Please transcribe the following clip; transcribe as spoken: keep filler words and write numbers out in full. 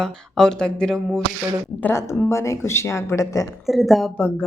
ಅವ್ರು ತೆಗ್ದಿರೋ ಮೂವಿಗಳು ಒಂಥರ ತುಂಬಾ ಖುಷಿ ಆಗ್ಬಿಡುತ್ತೆ. ಚಿತ್ರದ ಬಂಗಾರ.